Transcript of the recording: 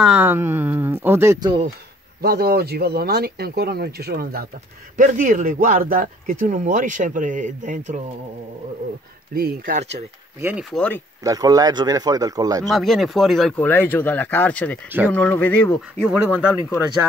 Ma ho detto vado oggi, vado domani e ancora non ci sono andata. Per dirle: guarda che tu non muori sempre dentro lì in carcere, vieni fuori. Dal collegio, viene fuori dal collegio. Ma viene fuori dal collegio, dalla carcere. Certo. Io non lo vedevo, io volevo andarlo a incoraggiare.